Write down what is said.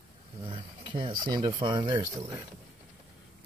I can't seem to find, there's the lid.